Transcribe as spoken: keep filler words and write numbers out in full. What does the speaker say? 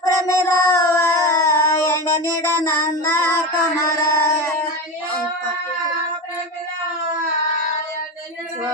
ಪ್ರಮಿಲವ್ವ ಎಣ್ಣೆ ನೀಡ ನನ್ನ ಕಮರ.